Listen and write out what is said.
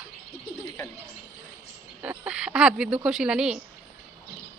हात बित दुखोसिला नी।